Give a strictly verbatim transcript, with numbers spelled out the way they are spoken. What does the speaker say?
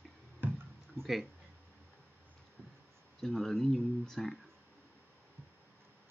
OK ចឹងឥឡូវនេះខ្ញុំសាក។